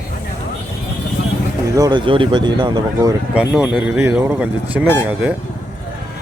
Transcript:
இதோட ஜோடி பார்த்தீங்கன்னா அந்த பக்கம் ஒரு கன்று ஒன்று இருக்குது. இதோட கொஞ்சம் சின்னதுங்க அது.